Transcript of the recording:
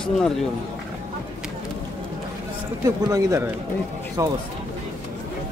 Diyorum. Sıkıntı yok, buradan gider yani. Sağ olasın.